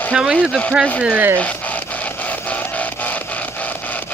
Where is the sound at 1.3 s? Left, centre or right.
Left.